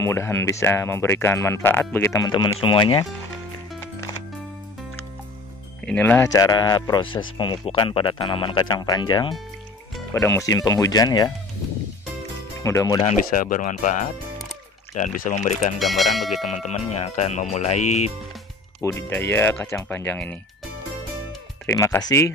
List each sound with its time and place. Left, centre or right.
0.0 s speech: centre
5.9 s speech: centre
10.1 s speech: centre
12.6 s speech: centre
13.3 s speech: left
15.8 s speech: centre
16.5 s speech: left
19.0 s speech: centre